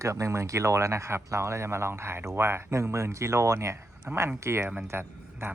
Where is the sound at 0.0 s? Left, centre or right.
Right.